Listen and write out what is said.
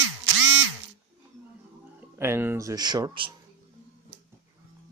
And the short.